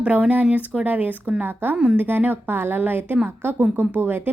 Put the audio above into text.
brown onions కూడా వేసుకున్నాక ముందుగానే ఒక పాలల్లో అయితే మా అక్క కుంకుమ పువ్వు అయితే